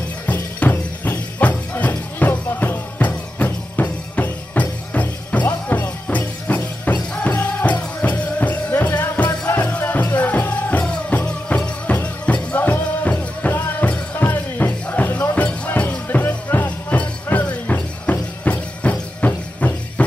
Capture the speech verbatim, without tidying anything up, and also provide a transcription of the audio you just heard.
Buckskin Eagle Buckle. Welcome. And then we have our grass dancers from the Old Style Society of the Northern Plains, the Great Grassland Prairie.